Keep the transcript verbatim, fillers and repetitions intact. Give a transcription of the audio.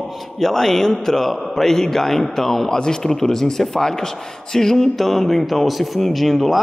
E ela entra para irrigar então as estruturas encefálicas, se juntando então ou se fundindo lá.